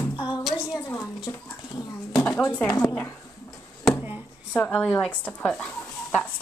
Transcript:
Where's the other one? Japan. Oh, it's there, right there. Okay. So Ellie likes to put that